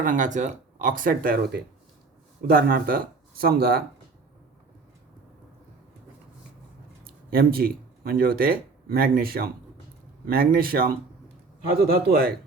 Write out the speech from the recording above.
रंगाचं ऑक्साईड तयार होते. उदाहरणार्थ समजा Mg म्हणजे होते मॅग्नेशियम. मॅग्नेशियम हा जो धातू आहे.